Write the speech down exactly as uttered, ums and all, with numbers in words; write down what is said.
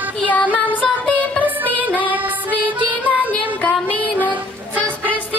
Já mám zlatý prstýnek, svítí na něm kamínek, co z prsty.